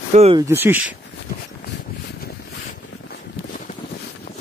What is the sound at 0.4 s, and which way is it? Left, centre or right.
Speech, centre.